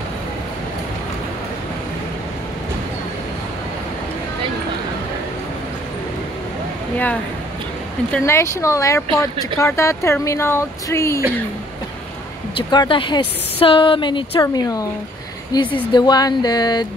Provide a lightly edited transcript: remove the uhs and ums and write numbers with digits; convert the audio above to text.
Yeah, International Airport Jakarta Terminal 3. Jakarta has so many terminals. This is the one that